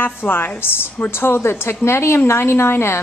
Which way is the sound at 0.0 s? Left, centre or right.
Left.